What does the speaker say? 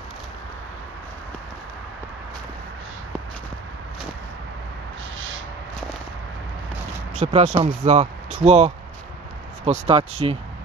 Przepraszam za tło w postaci